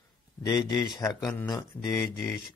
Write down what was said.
ڈیش ڈیش ہٮ۪کن نہٕ ڈیش ڈیش۔